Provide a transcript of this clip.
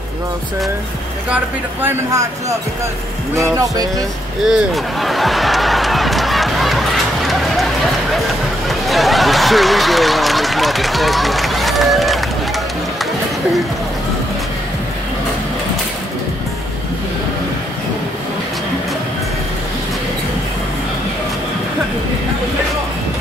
You know what I'm saying? They gotta be the flaming hot up because we ain't no bitches. Yeah. The shit we do around this motherfucker.